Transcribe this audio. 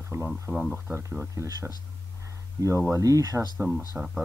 فلان فلان دختر که وکیلش هستم یا ولیش هستم.